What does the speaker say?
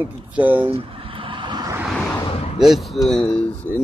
So this is.